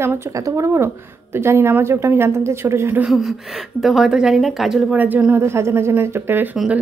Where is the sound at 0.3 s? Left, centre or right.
Right.